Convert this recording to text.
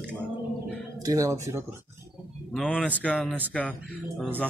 Let. Tri najlepších rokoch. No, dneska za.